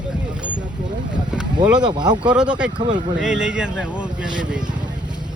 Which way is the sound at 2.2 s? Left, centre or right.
Centre.